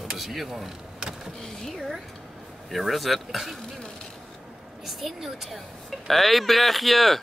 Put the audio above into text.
Dat is hier gewoon. Is het hier? Here is it. Ik zie niemand. Is dit een hotel? Hey Brechtje!